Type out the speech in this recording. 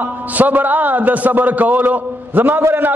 صبر د صبر کولو. زما ګوره.